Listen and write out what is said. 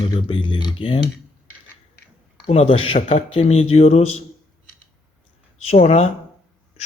Belirgin. Buna da şakak kemiği diyoruz. Sonra